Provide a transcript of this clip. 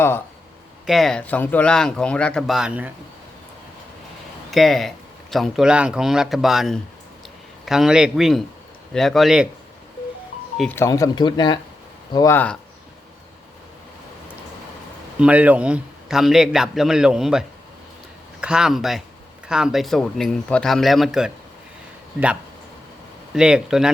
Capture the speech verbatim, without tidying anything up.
แก้สองตัวล่างของรัฐบาลนะ แก้สองตัวล่างของรัฐบาล ทั้งเลขวิ่งแล้วก็เลข อีกสองสามชุดนะฮะเพราะว่า มันหลงทำเลขดับแล้วมันหลงไป ข้ามไป ข้ามไปสูตรหนึ่งพอทำแล้วมันเกิด ดับ เลขตัวนั้น